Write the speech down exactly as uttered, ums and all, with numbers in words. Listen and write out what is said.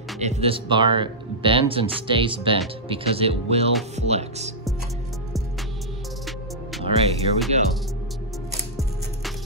if this bar bends and stays bent, because it will flex. All right, here we go.